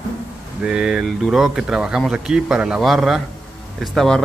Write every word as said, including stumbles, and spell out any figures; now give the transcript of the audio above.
Del Durock que trabajamos aquí para la barra. Esta barra.